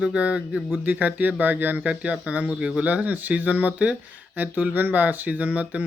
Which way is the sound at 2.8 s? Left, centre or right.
Right.